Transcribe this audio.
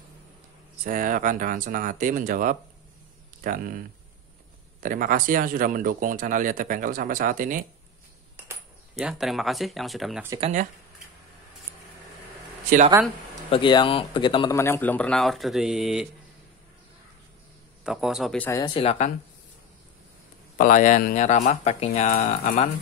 Saya akan dengan senang hati menjawab. Dan terima kasih yang sudah mendukung channel YT Bengkel sampai saat ini. Ya, terima kasih yang sudah menyaksikan ya. Silakan bagi teman-teman yang belum pernah order di toko Shopee saya, silakan. Pelayanannya ramah, packingnya aman.